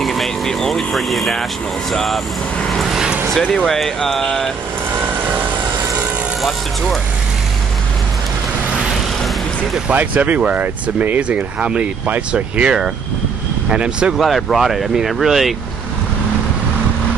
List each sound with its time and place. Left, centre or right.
0.0 s speech: centre
2.7 s vehicle: centre
3.3 s speech: centre
9.8 s speech: centre
14.2 s speech: centre